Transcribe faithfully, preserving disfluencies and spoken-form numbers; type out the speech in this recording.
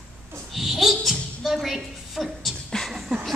Hate the grapefruit.